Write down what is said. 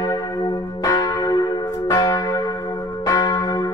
(no speech)